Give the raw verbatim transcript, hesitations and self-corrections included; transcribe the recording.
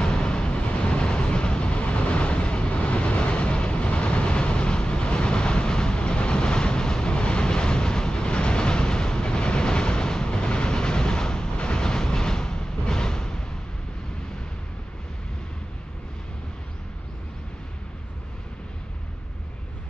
(no speech)